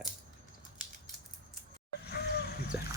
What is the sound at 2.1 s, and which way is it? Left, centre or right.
Vehicle, left.